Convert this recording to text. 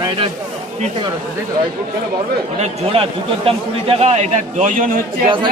এটা 30 টাকা ডজন, তাই তো? ওটা জোড়া, দুটোর দাম 20 টাকা, এটা ডজন হচ্ছে।